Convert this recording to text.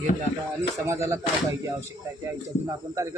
घेत राहता आणि समाजाला काय पाहिजे, आवश्यकता आहे, त्या याच्यातून आपण कार्यक्रम.